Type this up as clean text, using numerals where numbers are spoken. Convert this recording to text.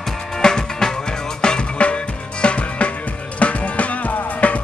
רואה אותך הולכת, מחייכת ובוכה.